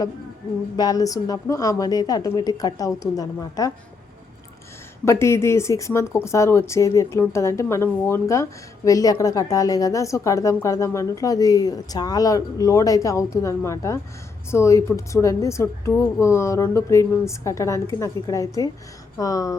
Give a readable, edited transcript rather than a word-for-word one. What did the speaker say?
Balance ఉన్నప్పుడు ఆ money అయితే ఆటోమేటిక్ కట్ అవుతుంది అనమాట. బట్ ఇది 6 మంత్కి ఒకసారి వచ్చేది ఎట్లుంటుంది అంటే మనం ఓన్గా వెళ్ళి అక్కడ కట్టాలి కదా. సో కడదాం కడదాం అన్నట్లు అది చాలా లోడ్ అయితే అవుతుంది అనమాట. సో ఇప్పుడు చూడండి, సో రెండు ప్రీమియమ్స్ కట్టడానికి నాకు ఇక్కడైతే.